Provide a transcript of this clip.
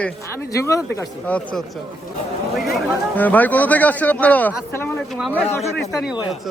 আমি ঝিমবাজার থেকে আসছি। আচ্ছা আচ্ছা। হ্যাঁ, ভাই কোথা থেকে আসছেন আপনারা? আসসালামু আলাইকুম, আমরা যশোরের স্থানীয় ভাই। আচ্ছা।